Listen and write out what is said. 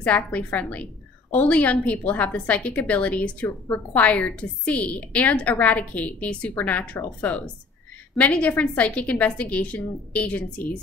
Exactly friendly. Only young people have the psychic abilities required to see and eradicate these supernatural foes. Many different psychic investigation agencies.